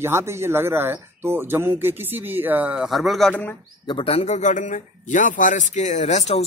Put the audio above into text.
यहाँ पे ये लग रहा है तो जम्मू के किसी भी हर्बल गार्डन में या बोटानिकल गार्डन में या फॉरेस्ट के रेस्ट हाउस।